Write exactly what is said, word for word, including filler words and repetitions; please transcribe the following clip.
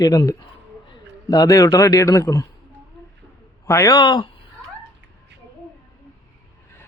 ഉണ്ട്. ദാ ദേവട്ടൻ റെഡിയായിട്ട് നിൽക്കണു. അയ്യോ.